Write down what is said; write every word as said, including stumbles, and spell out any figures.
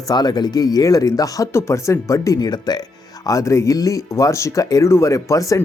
ಸಾಲಗಳಿಗೆ ಏಳರಿಂದ ಹತ್ತು ಪರ್ಸೆಂಟ್ ಬಡ್ಡಿ ನೀಡುತ್ತೆ. ಆದರೆ ಇಲ್ಲಿ ವಾರ್ಷಿಕ ಎರಡೂವರೆ ಪರ್ಸೆಂಟ್.